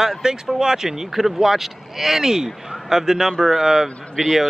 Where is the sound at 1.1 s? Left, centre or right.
Centre.